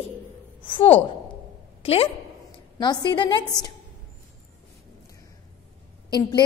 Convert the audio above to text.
4. Clear? Now see the next. In place